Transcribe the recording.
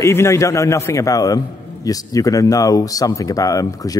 Even though you don't know nothing about them, you're going to know something about them because